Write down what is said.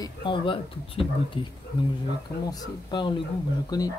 Et on va tout de suite goûter. Donc je vais commencer par le goût que je connais.